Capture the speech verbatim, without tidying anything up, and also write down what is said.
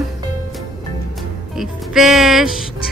We fished.